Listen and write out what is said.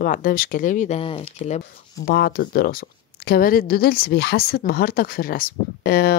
طبعا ده مش كلامي، ده كلام بعض الدراسات. كمان الدودلز بيحسن مهارتك في الرسم.